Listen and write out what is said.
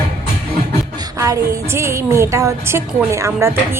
আর এই যে এই মেয়েটা হচ্ছে কনে, আমরা তো বিয়ে।